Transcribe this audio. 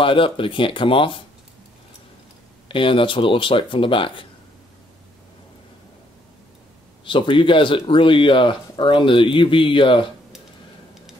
Up, but it can't come off. And that's what it looks like from the back. So for you guys that really are on the UV